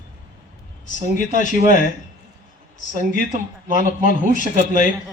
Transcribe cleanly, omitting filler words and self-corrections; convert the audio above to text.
संगीताशिवाय संगीत मान अपमान होऊ शकत नाही.